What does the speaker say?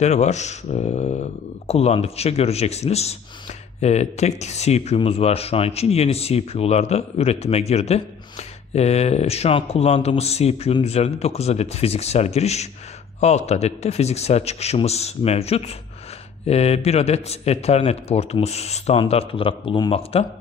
Var. Kullandıkça göreceksiniz. Tek CPU'muz var şu an için. Yeni CPU'lar da üretime girdi. Şu an kullandığımız CPU'nun üzerinde 9 adet fiziksel giriş, 6 adet de fiziksel çıkışımız mevcut. Bir adet Ethernet portumuz standart olarak bulunmakta.